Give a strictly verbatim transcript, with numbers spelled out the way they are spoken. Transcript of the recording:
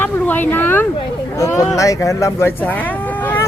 ร่ำรวยนะ เออคนไล่กันร่ำรวยสา